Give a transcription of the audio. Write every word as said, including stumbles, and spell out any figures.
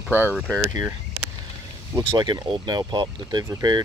Prior repair here. Looks like an old nail pop that they've repaired.